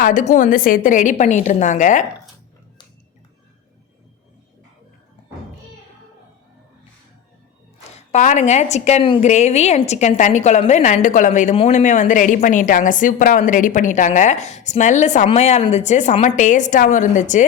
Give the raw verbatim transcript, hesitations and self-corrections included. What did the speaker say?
அதுக்கும் வந்து சேர்த்து ரெடி பண்ணிட்டு இருந்தாங்க. பாருங்கள், chicken gravy and chicken தண்ணி குழம்பு, நண்டு குழம்பு, இது மூணுமே வந்து ரெடி பண்ணிட்டாங்க. சூப்பராக வந்து ரெடி பண்ணிட்டாங்க. ஸ்மெல்லு செம்மையாக இருந்துச்சு, செம்ம டேஸ்ட்டாகவும் இருந்துச்சு.